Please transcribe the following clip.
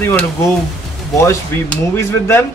You want to go watch movies with them.